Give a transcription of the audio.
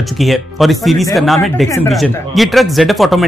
चुकी है और इस सीरीज का नाम है डेक्सम विजन। ये truck ZF.